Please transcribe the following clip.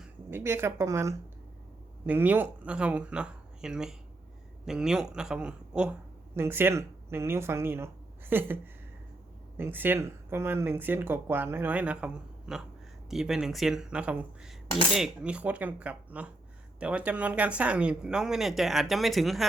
เล็กๆครับประมาณ1นิ้วนะครับผมเนาะเห็นไหม1นิ้วนะครับผมโอ้1เซน1นิ้วฝั่งนี้เนาะ 1เซนประมาณ1เซนกว่าๆน้อยๆนะครับเนาะตีไป1เซนนะครับมีเลขมีโค้ดกำกับเนาะแต่ว่าจำนวนการสร้างนี่น้องไม่แน่ใจอาจจะไม่ถึง